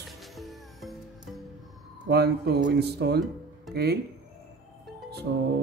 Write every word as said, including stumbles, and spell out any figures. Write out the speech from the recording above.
Want to install. Okay, so.